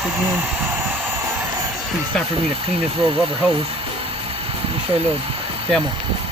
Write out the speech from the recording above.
Again, it's time for me to clean this little rubber hose. Let me show you a little demo.